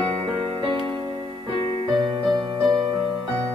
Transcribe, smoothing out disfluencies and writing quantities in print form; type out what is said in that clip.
(no speech)